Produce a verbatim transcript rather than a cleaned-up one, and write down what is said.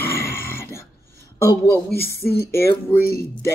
Of what we see every day.